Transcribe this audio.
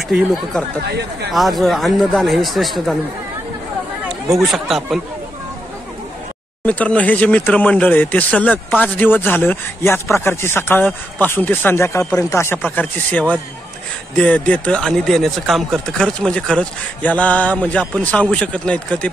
ही लोक करतात. आज अन्नदान हे श्रेष्ठ दान बघू शकता आपण. मित्रांनो, हे जे मित्रमंडळ आहे ते सलग 5 दिवस झालं याच प्रकारची सकाळपासून ते संध्याकाळपर्यंत अशा प्रकारची सेवा देतं आणि देण्याचं काम करतं. खरंच म्हणजे खरंच याला म्हणजे आपण सांगू शकत नाहीत का ते.